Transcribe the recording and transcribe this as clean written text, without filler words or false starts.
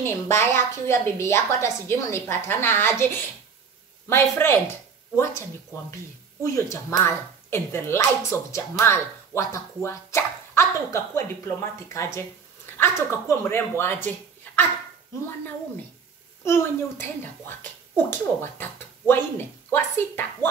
Ni mbaya akiwa bibi yako, hata sijui mlipatana aje. My friend, wacha nikuambie, huyo Jamal and the likes of Jamal watakuacha hata ukakuwa diplomatic aje, hata ukakuwa mrembo aje, hata mwanaume mwenye utaenda kwake ukiwa watatu, wanne, wa sita, wa